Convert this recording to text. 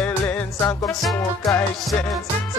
Islands and come smoke high shens.